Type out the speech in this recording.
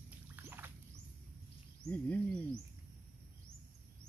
Hihi.